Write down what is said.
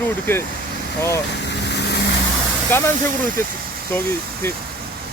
이렇게 까만색으로 이렇게 저기 이렇게.